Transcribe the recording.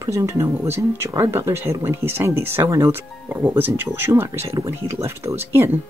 Presume to know what was in Gerard Butler's head when he sang these sour notes, or what was in Joel Schumacher's head when he left those in.